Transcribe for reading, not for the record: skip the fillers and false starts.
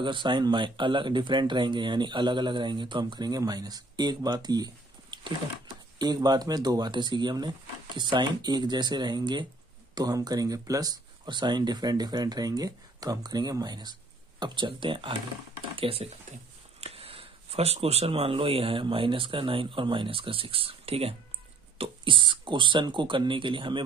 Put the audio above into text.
अगर साइन अलग डिफरेंट रहेंगे यानी अलग अलग रहेंगे तो हम करेंगे माइनस। एक बात ये, ठीक है, एक बात में दो बातें सीखी हमने कि साइन एक जैसे रहेंगे तो हम करेंगे प्लस और sign different different रहेंगे तो हम करेंगे माइनस। अब चलते हैं आगे कैसे करते हैं। फर्स्ट क्वेश्चन मान लो यह है माइनस का 9 और माइनस का 6, ठीक है। तो इस क्वेश्चन को करने के लिए हमें